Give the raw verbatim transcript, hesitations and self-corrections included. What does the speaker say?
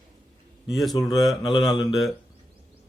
நீயே சொல்கிற நல்ல நாளுண்டு.